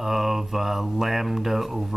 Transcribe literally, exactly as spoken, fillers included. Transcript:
Of uh, lambda over.